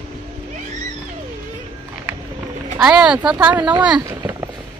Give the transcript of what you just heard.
Ấy à, sao tháo mình nóng à.